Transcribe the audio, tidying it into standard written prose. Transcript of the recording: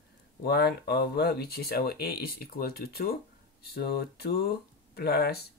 1 over, which is our A is equal to 2. So 2 plus